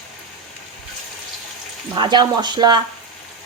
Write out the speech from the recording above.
ভাজা মশলা।